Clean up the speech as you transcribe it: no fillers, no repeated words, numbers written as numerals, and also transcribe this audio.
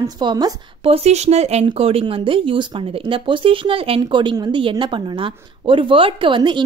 Transformers positional encoding வந்து use பண்ணுது. இந்த பொசிஷனல் என்கோடிங் வந்து என்ன பண்ணுன்னா, ஒரு வேர்ட்க்கு வந்து